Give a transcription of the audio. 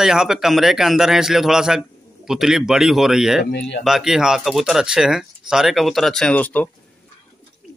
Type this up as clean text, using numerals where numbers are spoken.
यहाँ पे कमरे के अंदर है इसलिए थोड़ा सा पुतली बड़ी हो रही है, बाकी हाँ कबूतर अच्छे हैं, सारे कबूतर अच्छे हैं दोस्तों।